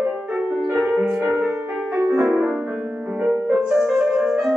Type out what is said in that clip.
(no speech)